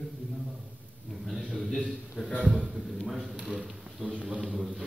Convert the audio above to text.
Наоборот. Ну, конечно, здесь как раз вот ты понимаешь, такое, что очень важно было.